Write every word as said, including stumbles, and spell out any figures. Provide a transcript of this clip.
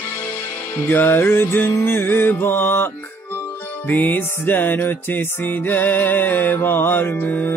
Gördün mü bak, bizden ötesi de var mı?